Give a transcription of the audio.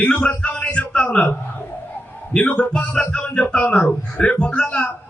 నిన్ను బ్రతకమని చెప్తా ఉన్నారు, నిన్ను గొప్పగా బ్రతకమని చెప్తా ఉన్నారు. రేపు పొద్దుగాల.